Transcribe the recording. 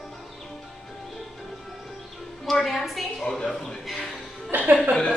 More dancing? Oh, definitely. But